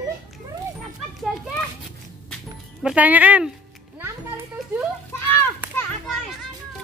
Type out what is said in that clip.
Pertanyaan. 6 kali 7.